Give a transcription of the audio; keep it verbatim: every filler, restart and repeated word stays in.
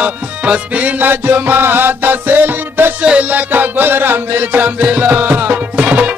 پسپینه جمعه د سیلی د شی لکه ګل رمبل چمبیلا.